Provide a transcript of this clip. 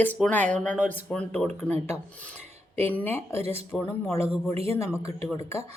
Spoon ആയതുകൊണ്ടാണ് ഒരു spoon ഇട്ട് കൊടുക്കുന്നത് കേട്ടോ. പിന്നെ ഒരു സ്പൂണ് മുളക് പൊടിയും നമുക്കിട്ട് കൊടുക്കാം.